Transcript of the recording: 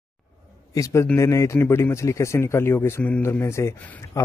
इस बंदे ने इतनी बड़ी मछली कैसे निकाली होगी समुद्र में से?